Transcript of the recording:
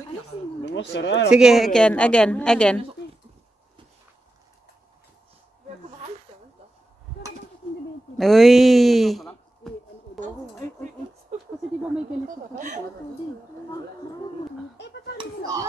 Du måste röra Sige, again, again, again. Uy. Kasi di ba may ganito?